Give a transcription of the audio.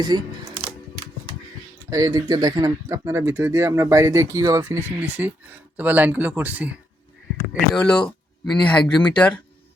আর এদিক দিয়ে দেখেন আপনারা ভিতরে দিয়ে আমরা বাইরে দিয়ে কীভাবে ফিনিশিং দিছি অথবা লাইনগুলো করছি। এটা হলো মিনি হাইগ্রোমিটার।